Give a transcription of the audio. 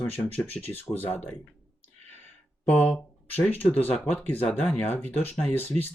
Się przy przycisku Zadaj. Po przejściu do zakładki Zadania widoczna jest lista.